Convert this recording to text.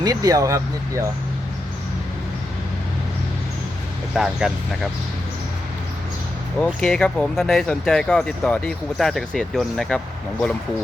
นิดเดียวครับ นิดเดียว ต่างกันนะครับ โอเคครับผมท่านใดสนใจก็ติดต่อที่คูโบต้าจากเกษตรยนต์นะครับหนองบัวลำพู